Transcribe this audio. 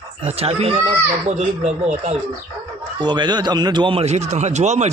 ચા પી. બ્લોગમાં જોયું, બ્લોગમાં બતાવીશું. ઓ ગયો, અમને જોવા મળશે તો તમને જોવા મળશે.